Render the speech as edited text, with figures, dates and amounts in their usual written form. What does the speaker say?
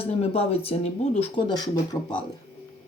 З ними бавитися не буду, шкода, щоб пропали.